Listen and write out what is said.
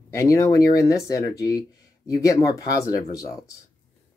And you know, when you're in this energy, you get more positive results.